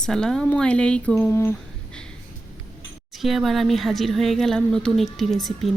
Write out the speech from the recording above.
আসসালামু আলাইকুম। আজকে আবার আমি হাজির হয়ে গেলাম নতুন একটি রেসিপি।